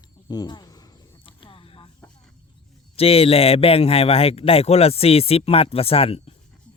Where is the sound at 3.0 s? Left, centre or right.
Left.